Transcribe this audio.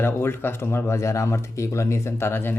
যারা old customer বা যারা আমার থেকে এগুলো নিয়েছেন তারা জানেন।